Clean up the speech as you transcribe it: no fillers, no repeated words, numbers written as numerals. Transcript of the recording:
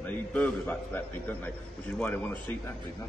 They eat burgers like that big, don't they? Which is why they want a seat that big, don't